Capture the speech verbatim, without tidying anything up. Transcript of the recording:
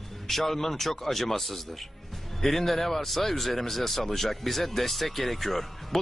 Şalman çok acımasızdır. Elinde ne varsa üzerimize salacak. Bize destek gerekiyor. Bu